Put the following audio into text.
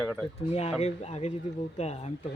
তুমি আগে আগে যদি বলতা, আমি তখন।